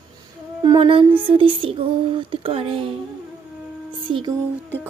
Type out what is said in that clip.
Monan judi sigut gore, sigut.